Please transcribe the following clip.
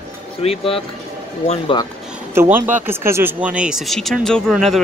$3, $1. The $1 is because there's one ace. If she turns over another